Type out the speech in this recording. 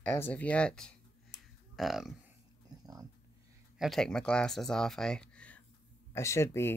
as of yet. Hang on. I have to take my glasses off. I should be